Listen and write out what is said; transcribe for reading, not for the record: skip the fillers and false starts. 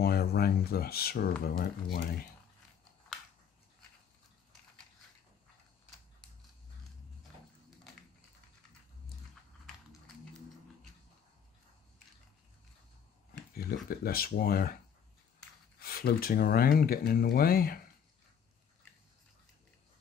Wire round the servo out the way. Be a little bit less wire floating around, getting in the way.